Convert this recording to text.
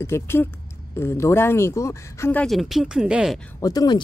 이렇게 핑크, 노랑이고 한 가지는 핑크인데 어떤 건지.